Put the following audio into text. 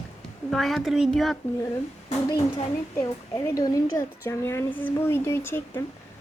Bayağıdır video atmıyorum. Burada internet de yok. Eve dönünce atacağım. Yani siz bu videoyu çektim.